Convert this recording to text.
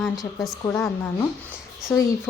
అని చెప్పేసి కూడా అన్నాను. సో ఈ